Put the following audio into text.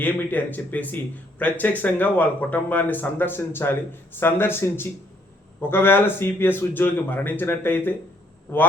ఏమిటి అని చెప్పేసి ప్రత్యక్షంగా వాళ్ళ కుటుంబాన్ని సందర్శించాలి. సందర్శించి ఒకవేళ సిపిఎస్ ఉద్యోగి మరణించినట్టయితే.